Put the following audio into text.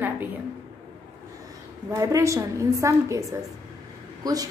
આપી છે. Vibration in some cases, કુછ.